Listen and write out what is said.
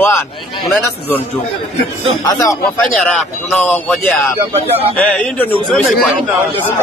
1, tunaenda season 2. Sasa wafanye haraka, tunawaongojea hapa. Hii ndio ni utumishi kwa.